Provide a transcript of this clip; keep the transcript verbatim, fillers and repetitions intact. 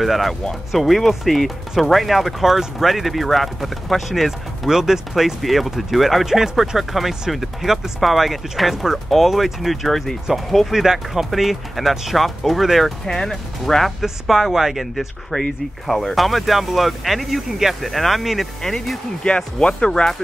That I want. So we will see. So right now the car is ready to be wrapped, but the question is, will this place be able to do it? I have a transport truck coming soon to pick up the Spy Wagon to transport it all the way to New Jersey. So hopefully that company and that shop over there can wrap the Spy Wagon this crazy color. Comment down below if any of you can guess it, and I mean if any of you can guess what the wrap